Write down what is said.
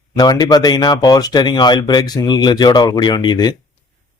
இந்த வண்டி பார்த்தீங்கன்னா power steering, oil brake, single கிளச்சோட வரக்கூடிய வண்டி இது.